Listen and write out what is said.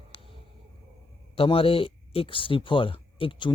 તમારે એક શ્રીફળ, એક ચૂન.